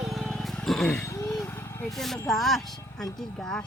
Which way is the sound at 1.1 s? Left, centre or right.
Left.